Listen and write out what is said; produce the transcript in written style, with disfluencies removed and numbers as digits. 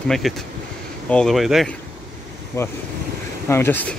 Make it all the way there, but I'm just